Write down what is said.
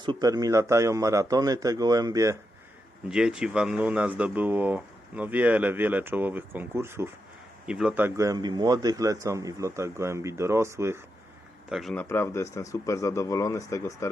Super mi latają maratony te gołębie. Dzieci Van Loona zdobyło no wiele, wiele czołowych konkursów. I w lotach gołębi młodych lecą, i w lotach gołębi dorosłych. Także naprawdę jestem super zadowolony z tego starego.